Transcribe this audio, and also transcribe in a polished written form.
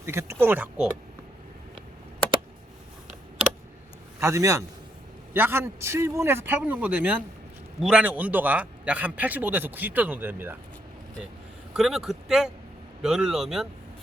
이렇게 뚜껑을 닫고 닫으면 약 한 7분에서 8분 정도 되면 물 안의 온도가 약 한 85도에서 90도 정도 됩니다. 예. 그러면 그때 면을 넣으면.